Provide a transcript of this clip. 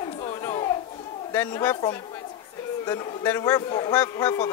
Oh no. Then where from? Then where for the